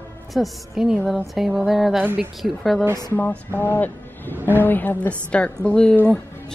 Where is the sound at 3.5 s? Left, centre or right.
Left.